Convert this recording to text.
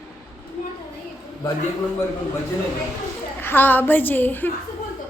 भाजी एक नंबर, पण भजी नाही. हा, भजे.